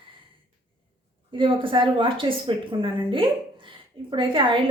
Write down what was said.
ఇది ఒకసారి వాష్ చేసి పెట్టుకున్నానండి. ఇప్పుడైతే ఆయిల్.